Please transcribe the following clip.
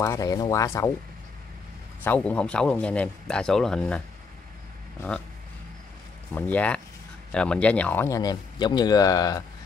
Quá rẻ nó quá xấu, xấu cũng không xấu luôn nha anh em. Đa số là hình nè. Đó. Mệnh giá là mệnh giá nhỏ nha anh em, giống như.